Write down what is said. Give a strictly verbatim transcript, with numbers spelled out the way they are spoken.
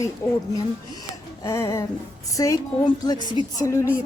Обмін. Е, Цей комплекс від целюліту.